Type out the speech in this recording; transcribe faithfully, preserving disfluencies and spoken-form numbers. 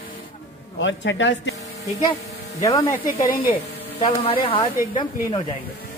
और छठा स्टेप, ठीक है, जब हम ऐसे करेंगे तब हमारे हाथ एकदम क्लीन हो जाएंगे।